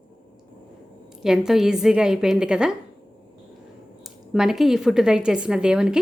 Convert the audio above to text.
ఎంతో ఈజీగా అయిపోయింది కదా. మనకి ఈ ఫుడ్ దయచేసిన దేవునికి.